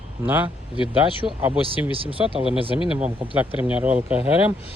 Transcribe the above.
На віддачу або 7800, але ми замінимо вам комплект ремня, ролика ГРМ.